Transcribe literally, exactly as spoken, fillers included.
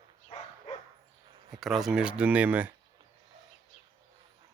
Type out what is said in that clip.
Якраз між ними.